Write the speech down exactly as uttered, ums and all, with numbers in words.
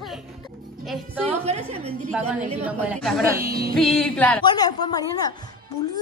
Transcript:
Esto Sí, ojalá sea mentira y va con el quilombo de las cabras. Sí, claro. Bueno, después Mariana, boludo.